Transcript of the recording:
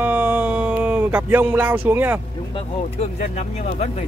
gặp dông lao xuống nha. Đúng, Bác Hồ thương dân lắm nhưng mà vẫn phải.